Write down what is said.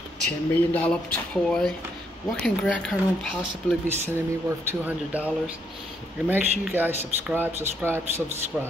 $10 million toy. What can Grant Cardone possibly be sending me worth $200? And make sure you guys subscribe, subscribe, subscribe.